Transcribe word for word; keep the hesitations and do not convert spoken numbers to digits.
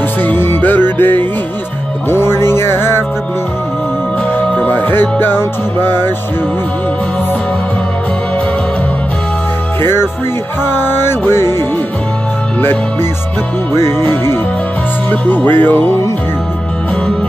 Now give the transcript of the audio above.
Seen better days, the morning after blues, from my head down to my shoes. Carefree highway, let me slip away, slip away on you.